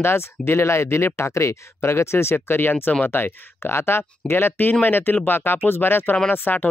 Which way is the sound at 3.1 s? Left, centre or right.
Left.